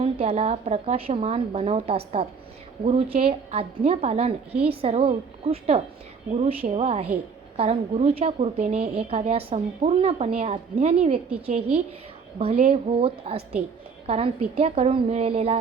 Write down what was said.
त्याला प्रकाशमान बनवत असतात. गुरुचे आज्ञापालन ही सर्वोत्कृष्ट गुरुसेवा आहे. कारण गुरुच्या कृपेने एखाद्या संपूर्णपणे अज्ञानी व्यक्तीचेही भले होत असते. कारण पित्याकडून मिळालेला.